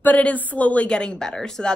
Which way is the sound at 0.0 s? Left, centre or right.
Left.